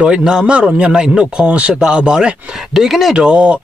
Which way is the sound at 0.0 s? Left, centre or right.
Right.